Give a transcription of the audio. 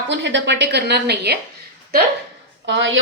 आपण हे धपाटे करणार नाहीये. तर.